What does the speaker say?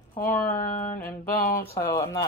Horn and bone, so I'm not